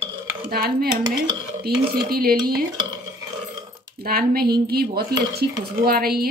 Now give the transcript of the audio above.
दाल में हमने 3 सीटी ले ली है। दाल में हींग की बहुत ही अच्छी खुशबू आ रही है।